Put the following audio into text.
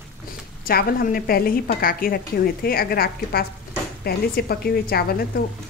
चावल हमने पहले ही पका के रखे हुए थे। अगर आपके पास पहले से पके हुए चावल हैं तो।